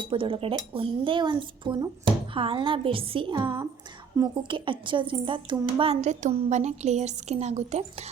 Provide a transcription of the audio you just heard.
ತುಪ್ಪದೊಳಗಡೆ ಒಂದೇ ಒಂದು ಸ್ಪೂನು ಹಾಲನ್ನ ಬೆರೆಸಿ ಮುಖಕ್ಕೆ ಹಚ್ಚೋದ್ರಿಂದ ತುಂಬ ಅಂದರೆ ತುಂಬಾ ಕ್ಲಿಯರ್ ಸ್ಕಿನ್ ಆಗುತ್ತೆ.